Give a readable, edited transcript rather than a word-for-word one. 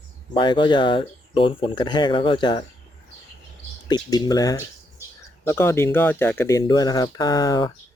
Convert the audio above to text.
ใบก็จะโดนฝนกระแทกแล้วก็จะ ติดดินไปเลยฮะ แล้วก็ดินก็จะกระเด็นด้วยนะครับ ถ้า